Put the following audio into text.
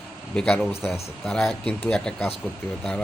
বেকার অবস্থায় আছে, তারা কিন্তু একটা কাজ করতে হবে। তারা।